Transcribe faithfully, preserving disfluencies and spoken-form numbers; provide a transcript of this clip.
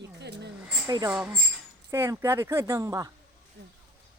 อีกคืนหนึ่ง ไปดองเส้นน้ำเกลือไปคืนหนึ่งบ่